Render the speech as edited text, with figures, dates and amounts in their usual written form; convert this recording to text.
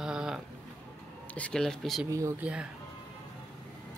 Scalar PCB हो गया।